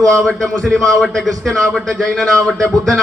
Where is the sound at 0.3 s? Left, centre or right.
Centre.